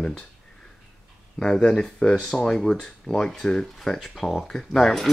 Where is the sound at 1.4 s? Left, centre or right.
Centre.